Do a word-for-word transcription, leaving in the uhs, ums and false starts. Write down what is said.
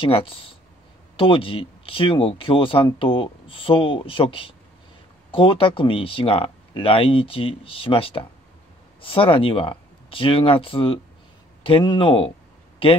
しがつ、当時中国共産党総書記、江沢民氏が来日しました。さらにはじゅうがつ、天皇現